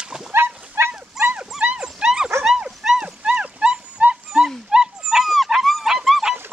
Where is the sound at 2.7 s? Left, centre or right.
Centre.